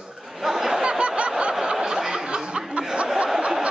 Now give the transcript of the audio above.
To be continued. Yeah.